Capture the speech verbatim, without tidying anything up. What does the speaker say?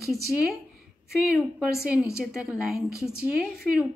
खींचिए, फिर ऊपर से नीचे तक लाइन खींचिए, फिर।